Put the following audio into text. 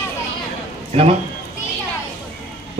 என்னம்மா?